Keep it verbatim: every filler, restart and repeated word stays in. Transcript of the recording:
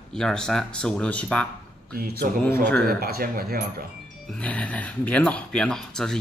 一二三四五六七八，咦，这总共是八千块钱啊！这。来来来，别闹别闹，这是。